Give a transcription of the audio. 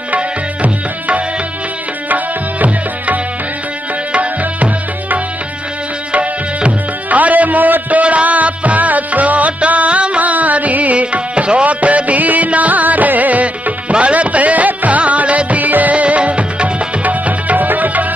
अरे मोटोड़ा पसोटा मारी चौक दीना रे बळते काळ दिए।